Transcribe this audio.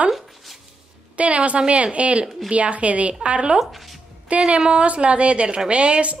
Tenemos también el viaje de Arlo. Tenemos la de Del Revés.